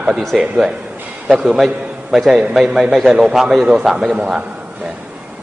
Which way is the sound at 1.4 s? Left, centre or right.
Centre.